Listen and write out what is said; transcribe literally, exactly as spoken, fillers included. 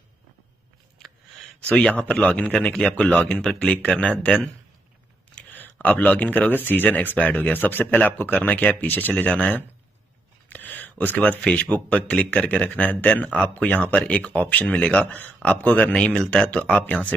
सो, यहाँ पर लॉगिन करने के लिए आपको लॉगिन पर क्लिक करना है। Then आप लॉगिन करोगे, सीजन एक्सपायर्ड हो गया। सबसे पहले आपको करना क्या है, पीछे चले जाना है, उसके बाद फेसबुक पर क्लिक करके रखना है। Then आपको यहाँ पर एक ऑप्शन मिलेगा, आपको अगर नहीं मिलता है तो आप यहाँ से।